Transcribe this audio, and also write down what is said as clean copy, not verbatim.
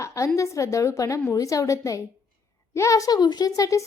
अंधश्रद्धाळूपणा मुळीच आवडत नाही. या अशा गोष्टींसाठी.